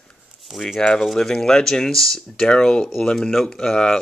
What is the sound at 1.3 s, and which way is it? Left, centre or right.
Speech, centre.